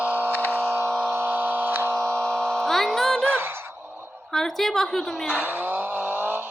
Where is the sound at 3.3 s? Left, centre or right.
Right.